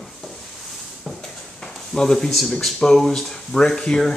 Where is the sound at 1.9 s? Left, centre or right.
Centre.